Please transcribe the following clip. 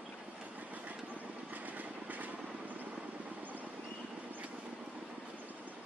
(no speech)